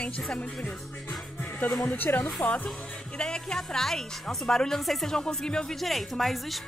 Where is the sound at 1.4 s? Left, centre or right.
Left.